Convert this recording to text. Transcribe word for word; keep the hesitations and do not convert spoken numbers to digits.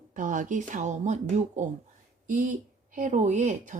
더하기 사 옴은 육 옴. 이 회로의